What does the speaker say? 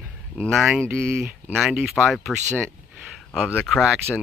90, 95% of the cracks in